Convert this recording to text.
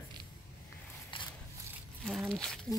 And